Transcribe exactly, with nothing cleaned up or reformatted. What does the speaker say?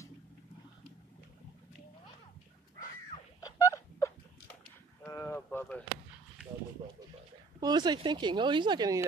Oh, Bubba. Bubba, Bubba, Bubba. What was I thinking? Oh, he's not gonna eat.